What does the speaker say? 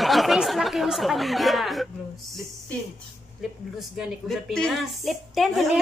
Pang face lock yung sa kanya. Gloss. Lip tint. Lip gloss gani ko sa Pinas. Lip tint, hindi.